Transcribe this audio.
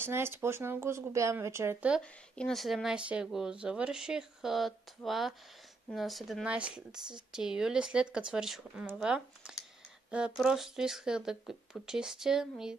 16 почнах го сглобявам вечерта и на 17 го завърших. Това на 17 юли, след като свърших онова. Просто исках да го почистя и.